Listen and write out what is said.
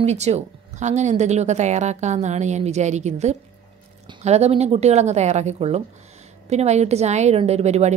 സാൻഡ്വിച്ചോ അങ്ങനെ എന്തെങ്കിലുമൊക്കെ തയ്യാറാക്കാമെന്നാണ് ഞാൻ വിചാരിക്കുന്നത്. അതൊക്കെ പിന്നെ കുട്ടികളങ്ങ് തയ്യാറാക്കിക്കൊള്ളും. പിന്നെ വൈകിട്ട് ചായ ഇടേണ്ട ഒരു പരിപാടി.